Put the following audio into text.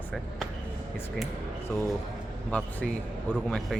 আছে স্ক্রিন। তো ভাবছি ওরকম একটা।